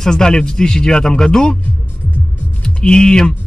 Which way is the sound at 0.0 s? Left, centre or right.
Centre.